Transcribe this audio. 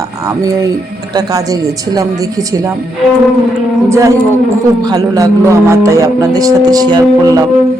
আমি ওই একটা কাজে গেছিলাম, দেখেছিলাম। যাই হোক, খুব ভালো লাগলো আমার, তাই আপনাদের সাথে শেয়ার করলাম।